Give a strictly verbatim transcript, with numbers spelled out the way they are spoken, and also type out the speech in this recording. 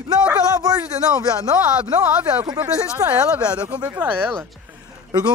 Não, pelo amor de Deus. Não, viado. Não abre, não abre, viado. Eu comprei um presente pra ela, viado. Eu comprei pra ela. Eu comprei.